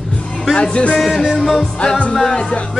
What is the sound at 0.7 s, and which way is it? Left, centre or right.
Speech, left.